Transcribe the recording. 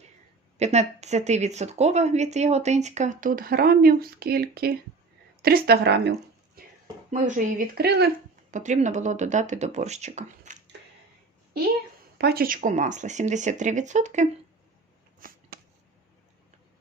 15% від Яготинська. Тут грамів скільки? 300 грамів. Ми вже її відкрили, потрібно було додати до борщика. І пачечку масла 73%.